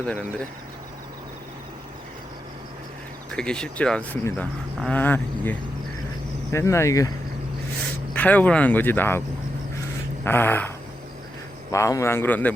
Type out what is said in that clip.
되는데 그게 쉽지 않습니다. 아, 이게 맨날 이게 타협을 하는 거지 나하고. 아, 마음은 안 그런데.